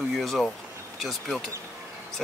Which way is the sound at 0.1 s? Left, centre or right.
Centre.